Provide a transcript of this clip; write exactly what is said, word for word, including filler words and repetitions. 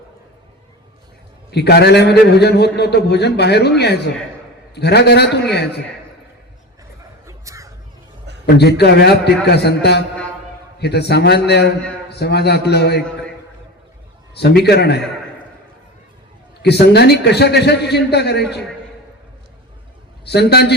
की कार्यालयामध्ये भोजन होत नव्हतं, भोजन बाहेरून यायचं, घराघरातून यायचं. पण जितका व्याप तितका संताप, हे तर सामान्य समाजातलं एक समीकरण आहे की संघाने कशा कशाची चिंता करायची, संतांची.